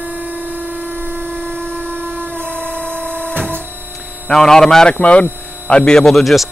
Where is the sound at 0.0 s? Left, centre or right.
Right.